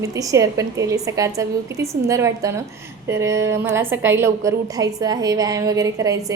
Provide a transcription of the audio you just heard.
मी ती शेअर पण केली. सकाळचा व्ह्यू किती सुंदर वाटतं ना. तर मला सकाळी लवकर उठायचं आहे, व्यायाम वगैरे करायचे.